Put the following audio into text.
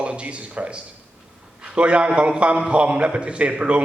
Jesus Christ. ຕົວຢ່າງຂອງຄວາມຖ່ອມ ແລະ ປະຕິເສດພະອົງ.